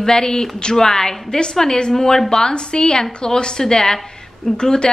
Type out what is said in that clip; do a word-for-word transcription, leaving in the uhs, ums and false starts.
Very dry. This one is more bouncy and close to the gluten.